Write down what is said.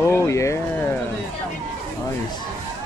Oh yeah. Nice.